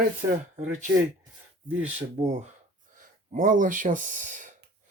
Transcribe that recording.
Речей більше, бо мало зараз.